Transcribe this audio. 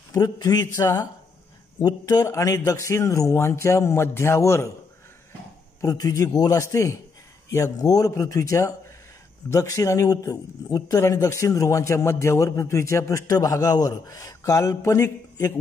पृथ्वीचा उत्तर आणि दक्षिण ध्रुवांच्या मध्यावर, पृथ्वी जी गोल असते, या गोल पृथ्वीच्या दक्षिण आणि उत्तर आणि दक्षिण ध्रुवांच्या मध्यावर पृथ्वीच्या पृष्ठभागावर काल्पनिक एक.